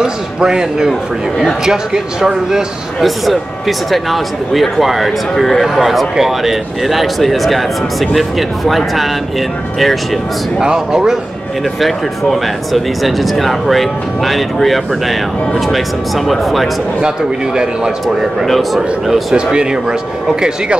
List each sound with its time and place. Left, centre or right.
0.0 s speech: centre
3.0 s speech: centre
10.6 s speech: centre
11.8 s speech: centre
16.3 s speech: centre
18.0 s speech: centre
19.3 s speech: centre